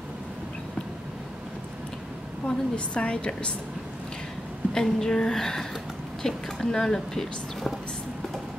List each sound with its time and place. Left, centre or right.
2.4 s a woman's voice: left
4.7 s speech: centre